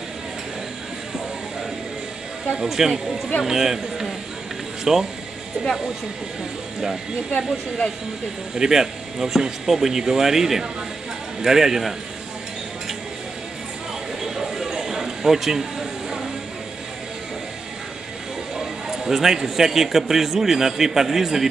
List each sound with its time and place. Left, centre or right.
2.5 s a man's voice: centre
8.5 s a man's voice: centre
14.2 s a sound: centre
18.9 s a man's voice: centre